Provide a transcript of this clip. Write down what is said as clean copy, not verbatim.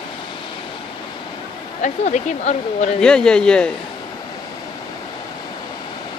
I saw they came out of the water. Yeah.